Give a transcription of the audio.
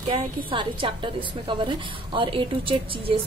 क्या है कि सारे चैप्टर इसमें कवर है और A to Z चीजें।